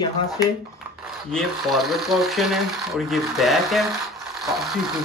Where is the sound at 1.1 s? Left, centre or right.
Centre.